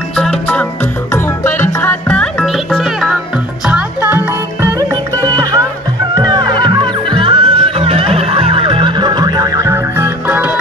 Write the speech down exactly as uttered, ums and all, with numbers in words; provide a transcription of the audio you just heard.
छम छम, ऊपर छाता नीचे हम, छाता लेकर निकले हम, पैर फिसला गिर गए।